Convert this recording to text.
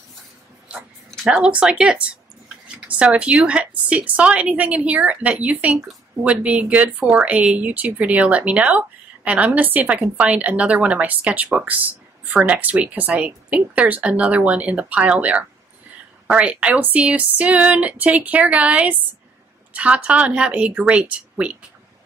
That looks like it. So if you saw anything in here that you think would be good for a YouTube video, let me know. And I'm going to see if I can find another one of my sketchbooks for next week, because I think there's another one in the pile there. All right, I will see you soon. Take care, guys. Ta-ta, and have a great week.